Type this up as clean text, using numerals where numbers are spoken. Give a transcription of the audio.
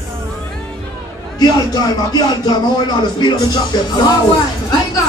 Girl time, I want to speed up the track them now. I got.